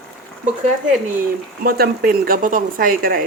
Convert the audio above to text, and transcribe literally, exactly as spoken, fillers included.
มะเขือเทศนี่บ่จำเป็นก็บ่ต้องใส่ก็ได้